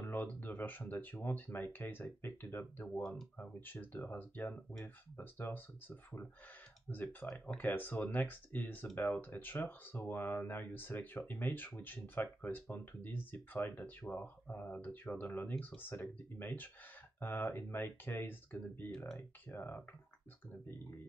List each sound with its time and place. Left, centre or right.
0.0 s speech: left